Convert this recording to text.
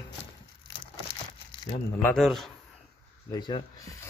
Ham nimadir, lekin.